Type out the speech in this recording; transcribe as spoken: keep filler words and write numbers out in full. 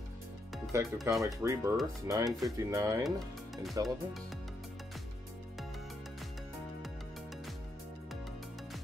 Detective Comics Rebirth, nine fifty-nine, Intelligence.